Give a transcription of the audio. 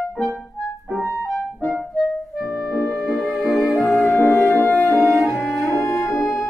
(no speech)